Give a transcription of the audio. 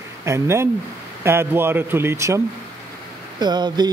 and then add water to leach them, the